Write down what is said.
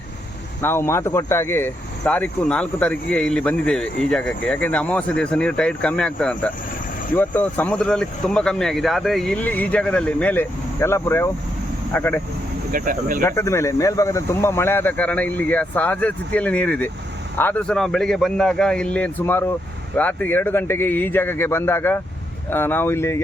ನಾವು ಮಾತು ಕೊಟ್ಟಾಗೆ ತಾರೀಕು 4 ತಾರೀಕಿಗೆ ಇಲ್ಲಿ ಬಂದಿದ್ದೇವೆ ಈ ಜಾಗಕ್ಕೆ. ಯಾಕೆಂದರೆ ಅಮಾವಾಸ್ಯೆ ದಿವಸ ನೀರು ಟೈಟ್ ಕಮ್ಮಿ ಆಗ್ತದಂತ. ಇವತ್ತು ಸಮುದ್ರದಲ್ಲಿ ತುಂಬ ಕಮ್ಮಿ ಆಗಿದೆ. ಆದರೆ ಇಲ್ಲಿ ಈ ಜಾಗದಲ್ಲಿ ಮೇಲೆ ಯಲ್ಲಾಪುರ ಯಾವ ಆ ಕಡೆ ಘಟ್ಟದ ಮೇಲೆ ಮೇಲ್ಭಾಗದಲ್ಲಿ ತುಂಬ ಮಳೆ ಆದ ಕಾರಣ ಇಲ್ಲಿಗೆ ಸಹಜ ಸ್ಥಿತಿಯಲ್ಲಿ ನೀರಿದೆ. ಆದರೂ ಸಹ ನಾವು ಬೆಳಿಗ್ಗೆ ಬಂದಾಗ ಇಲ್ಲಿ ಸುಮಾರು ರಾತ್ರಿ 2 ಗಂಟೆಗೆ ಈ ಜಾಗಕ್ಕೆ ಬಂದಾಗ ನಾವು ಇಲ್ಲಿ.